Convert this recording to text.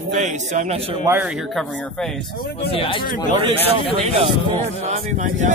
Face, so I'm not sure why you're here covering your face. Well, see, I just want What are you so afraid of?